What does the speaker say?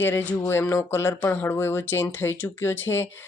અત્યારે જુઓ, એમનો કલર પણ હળવો એવો ચેન્જ થઈ ચૂક્યો છે.